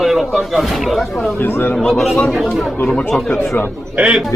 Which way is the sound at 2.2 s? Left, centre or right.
Centre.